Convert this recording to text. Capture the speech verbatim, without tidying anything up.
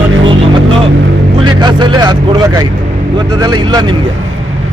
ನೀವು ಮೊದಲು ಕೂಲಿ ಕಾಸಲ್ಲೇ ಅದು ಕೊಡಬೇಕಾಗಿತ್ತು. ಇವತ್ತದೆಲ್ಲ ಇಲ್ಲ ನಿಮಗೆ.